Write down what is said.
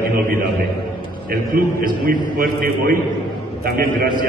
Inolvidable. El club es muy fuerte hoy, también gracias.